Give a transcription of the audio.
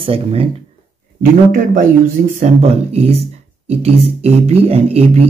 Segment denoted by using symbol is, it is AB, and AB.